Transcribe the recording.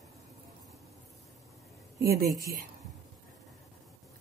ये देखिए।